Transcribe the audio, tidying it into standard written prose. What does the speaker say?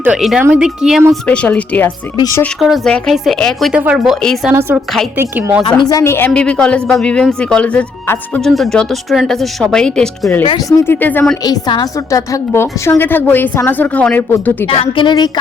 তো এটার মধ্যে কি এমন স্পেশালিটি আছে? বিশ্বাস করো, যে খাইছে এক হইতে পারবো এই চানাচুর খাইতে কি মজা। আমি জানি এমবিবি কলেজ বা বিবিএমসি কলেজের আজ পর্যন্ত যত স্টুডেন্ট আছে সবাই টেস্ট করে লেছে। স্মৃতিতে যেমন এই চানাচুরটা থাকবো, সঙ্গে থাকবো এই চানাচুর খাওয়ানোর পদ্ধতিটা। আঙ্কেলের এই